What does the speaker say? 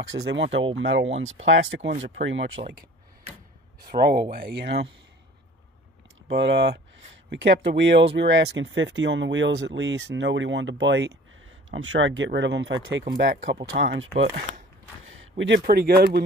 They want the old metal ones. Plastic ones are pretty much like throwaway, you know. But we kept the wheels. We were asking 50 on the wheels at least, and nobody wanted to bite. I'm sure I'd get rid of them if I take them back a couple times, but we did pretty good. We